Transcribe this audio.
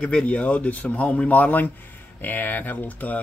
Video, did some home remodeling and had a little